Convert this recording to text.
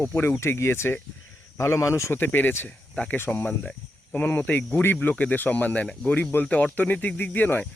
ওপরে উঠে গিয়েছে, ভালো মানুষ হতে পেরেছে, তাকে সম্মান দেয়। তোমার মতো এই গরিব লোকেদের সম্মান দেয় না। গরিব বলতে অর্থনৈতিক দিক দিয়ে নয়।